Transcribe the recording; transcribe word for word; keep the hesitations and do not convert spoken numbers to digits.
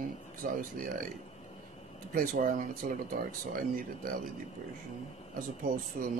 Because obviously I, the place where I'm at, it's a little dark, so I needed the L E D version as opposed to the